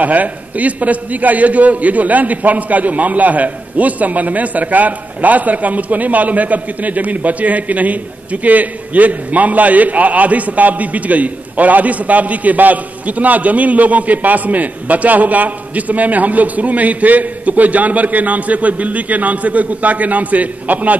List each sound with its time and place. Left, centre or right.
0.0 s a man's voice: right